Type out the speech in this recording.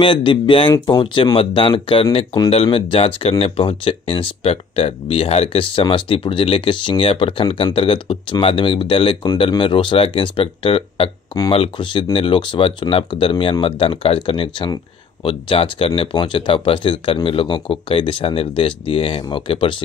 में दिव्यांग पहुंचे मतदान करने, कुंडल में जांच करने पहुंचे इंस्पेक्टर। बिहार के समस्तीपुर जिले के सिंघिया प्रखंड के अंतर्गत उच्च माध्यमिक विद्यालय कुंडल में रोसड़ा के इंस्पेक्टर अकमल खुर्शीद ने लोकसभा चुनाव के दरमियान मतदान कार्य का निरीक्षण और जांच करने पहुंचे था। उपस्थित कर्मी लोगों को कई दिशा निर्देश दिए हैं। मौके पर।